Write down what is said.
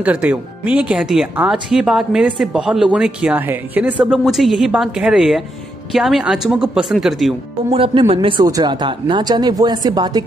करते हो। मी ये कहती है आज ही बात मेरे से बहुत लोगों ने किया है, यानी सब लोग मुझे यही बात कह रहे हैं क्या मैं आचुमा को पसंद करती हूँ। ओमुरा अपने मन में सोच रहा था, ना जाने वो ऐसी बातें।